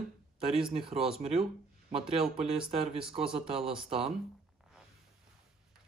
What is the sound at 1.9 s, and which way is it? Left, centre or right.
Speech, right.